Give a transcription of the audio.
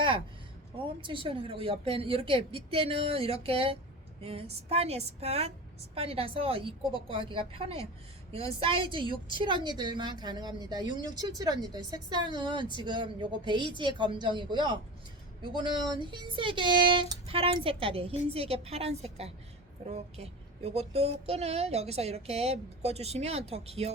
엄청 시원해. 그리고 옆에는 이렇게 밑에는 이렇게, 예, 스판이에요. 스판이라서 입고 벗고 하기가 편해요. 이건 사이즈 6, 7 언니들만 가능합니다. 66, 77 언니들. 색상은 지금 요거 베이지의 검정이고요. 요거는 흰색에 파란 색깔이에요. 흰색에 파란 색깔. 이렇게 요것도 끈을 여기서 이렇게 묶어주시면 더 귀여워.